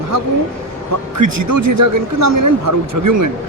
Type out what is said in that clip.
하고 그 지도 제작은 끝나면은 바로 적용을.